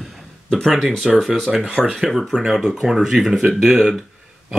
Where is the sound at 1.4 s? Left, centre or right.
Centre.